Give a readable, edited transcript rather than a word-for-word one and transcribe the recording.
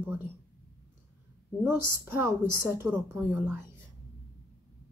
No spell will settle upon your life.